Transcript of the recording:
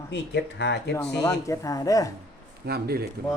มี 75 พี่น้อง 74 ระวัง 75 เด้อ งามดีเลยตัว